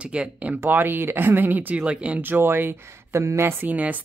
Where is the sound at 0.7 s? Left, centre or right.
Right.